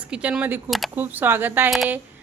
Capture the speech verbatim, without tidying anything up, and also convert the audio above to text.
किचनमध्ये खूप खूप स्वागत आहे.